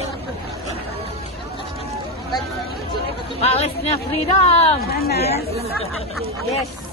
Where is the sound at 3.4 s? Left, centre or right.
Centre.